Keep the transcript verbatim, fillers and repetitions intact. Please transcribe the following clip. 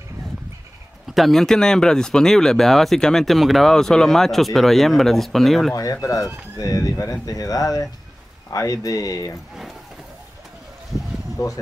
También tiene hembras disponibles, ¿verdad? Básicamente hemos grabado solo machos, pero hay hembras disponibles. Tenemos hembras de diferentes edades, hay de doce.